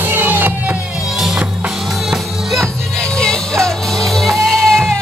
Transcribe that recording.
Gözüne gör.